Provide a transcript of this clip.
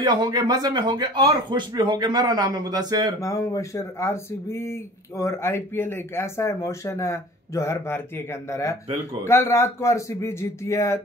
होंगे, मजे में होंगे और खुश भी होंगे। मेरा नाम है मुदस्सिर। मैं हूं बशर। आरसीबी और आईपीएल एक ऐसा इमोशन है जो हर भारतीय के अंदर है। बिल्कुल। कल रात को आरसीबी जीती है।